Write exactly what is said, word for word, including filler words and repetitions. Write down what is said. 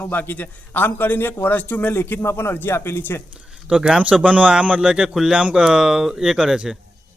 બાકી છે. આમ કરીને એક વર્ષ થયું, મેં લેખિતમાં પણ અરજી આપેલી છે. તો ગ્રામસભાનું આ મતલબ કે ખુલ્લેઆમ અ, એ કરે છે.